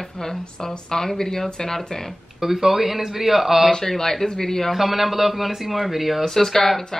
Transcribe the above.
For her. So song and video, 10 out of 10. But before we end this video off, make sure you like this video. Comment down below if you want to see more videos. Subscribe.